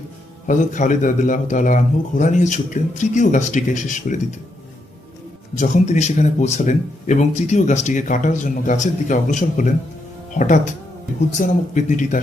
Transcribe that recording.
হযরত খালিদ রাদিয়াল্লাহু তাআলা আনহু ঘোড়া নিয়ে ছুটলেন তৃতীয় গাছটিকে শেষ করে দিতে। যখন তিনি সেখানে পৌঁছালেন এবং তৃতীয় গাছটিকে কাটার জন্য গাছের দিকে অগ্রসর হলেন, হঠাৎ হুজ্জা নামক পেত্নীটি তার